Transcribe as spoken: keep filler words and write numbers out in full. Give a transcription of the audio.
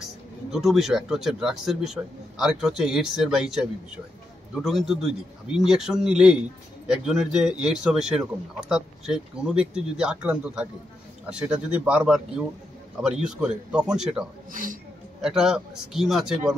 দুটো বিষয়, একটা হচ্ছে ড্রাগসের বিষয়, আরেকটা হচ্ছে এইডসের বা এইচআইভি বিষয়, দুটো কিন্তু দুই দিক। ইনজেকশন নিলেই একজনের যে এইডস হবে সেরকম না, অর্থাৎ সে কোনো ব্যক্তি যদি আক্রান্ত থাকে আর সেটা যদি বারবার কেউ আবার ইউজ করে তখন সেটা হয়। একটা স্কিম আছে গভর্নমেন্ট।